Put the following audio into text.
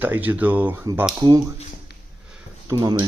Ta idzie do baku. Tu mamy.